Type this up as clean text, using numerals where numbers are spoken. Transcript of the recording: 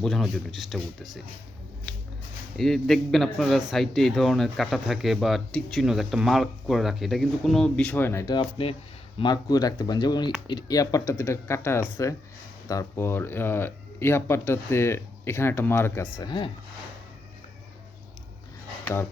বোঝানোর জন্য চেষ্টা করতেছি। এই দেখবেন আপনারা সাইটে এই ধরনের কাটা থাকে বা টিক চিহ্ন একটা মার্ক করে রাখে, এটা কিন্তু কোনো বিষয় না, এটা আপনি মার্ক করে রাখতে পারেন। যেমন এই আপারটাতে এটা কাটা আছে, তারপর এই আপারটাতে এখানে একটা মার্ক আছে, হ্যাঁ। তারপর।